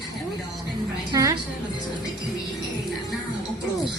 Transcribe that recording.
ฮะ